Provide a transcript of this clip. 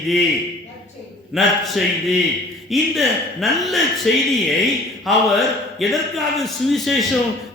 நற்செய்தி. இந்த நல்ல செய்தியை அவர் எதற்காக சுவிசேஷம்?